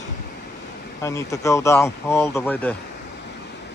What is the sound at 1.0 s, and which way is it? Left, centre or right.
Speech, centre.